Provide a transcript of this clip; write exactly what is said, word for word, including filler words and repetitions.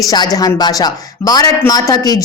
షాజహాన్ బాషా. భారత్ మాతాకి.